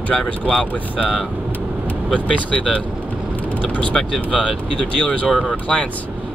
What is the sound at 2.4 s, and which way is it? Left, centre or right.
Speech, left.